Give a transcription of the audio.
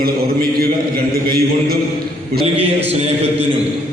ഓർമ്മിക്കുക. രണ്ട് കൈകൊണ്ടും നൽകിയ സ്നേഹത്തിനും.